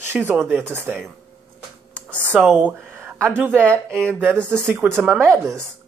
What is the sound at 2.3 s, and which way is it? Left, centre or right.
Speech, right.